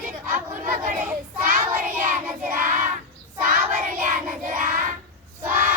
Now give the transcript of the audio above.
अपूर्व घडले. सावरल्या नजरा, सावरल्या नजरा.